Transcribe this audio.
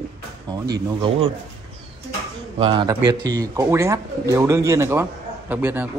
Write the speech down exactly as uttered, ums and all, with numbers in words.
Nó nhìn nó gấu hơn. Và đặc biệt thì có u đê hát, điều đương nhiên là các bác. Đặc biệt là.